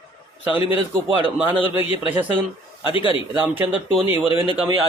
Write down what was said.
सांगली मिरज कुपवाड महानगरपालिकेचे प्रशासन अधिकारी रामचंद्र टोनी व रवींद्र कांबळे.